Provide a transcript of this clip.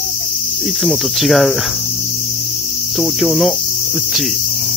いつもと違う東京のうち。